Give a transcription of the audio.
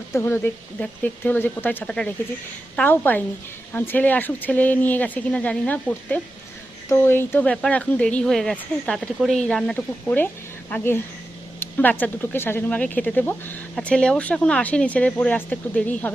করতে হলো, দেখতে হলো যে কোথায় ছাতাটা রেখেছি, তাও পাইনি। এখন ছেলে আসুক, ছেলে নিয়ে গেছে কিনা জানি না পড়তে। তো এই তো ব্যাপার, এখন দেরি হয়ে গেছে। তাড়াতাড়ি করে এই রান্নাটুকু করে আগে বাচ্চা দুটোকে শাশুড়ি মাকে খেতে দেবো। আর ছেলে অবশ্য এখনও আসেনি, ছেলে পড়ে আসতে একটু দেরি হবে।